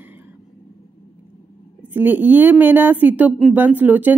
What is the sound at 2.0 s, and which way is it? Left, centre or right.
A woman's voice, right.